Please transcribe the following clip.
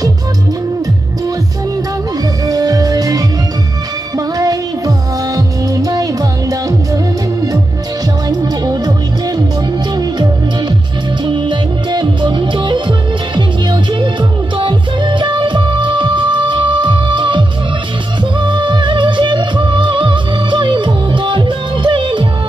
Chim hót mừng mùa xuân thắng lợi. Mai vàng đang nở lên đồi, chào anh bộ đội thêm một tuổi đời, mừng anh thêm một tuổi xuân, thêm nhiều chiến công toàn dân đang mong. Xuân chiến khu khói mù còn lương quê nhà.